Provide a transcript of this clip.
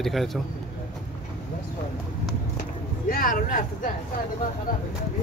दिखा देता हूँ।